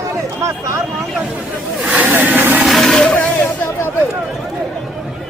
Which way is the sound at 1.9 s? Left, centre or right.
Right.